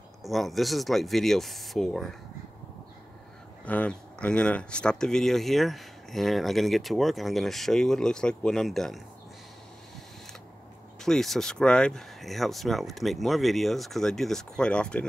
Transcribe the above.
Well, this is like video 4. I'm gonna stop the video here, and I'm gonna get to work, and I'm gonna show you what it looks like when I'm done. Please subscribe. It helps me out to make more videos because I do this quite often.